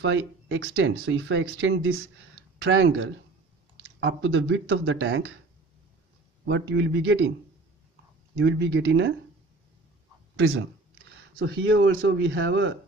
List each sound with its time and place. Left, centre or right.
0.0 s speech: right
6.4 s speech: right
8.4 s speech: right
10.5 s speech: right